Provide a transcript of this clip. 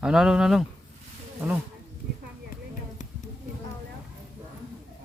เอานอนลงนอนลง นอนลง มีความอยากเล่นกับพี่เปาแล้ว